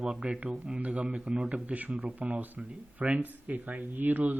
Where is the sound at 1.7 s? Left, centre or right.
Right.